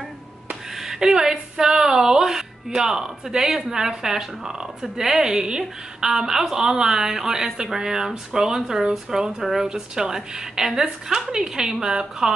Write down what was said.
Anyway, so y'all, today is not a fashion haul. Today, I was online on Instagram, scrolling through, just chilling, and this company came up called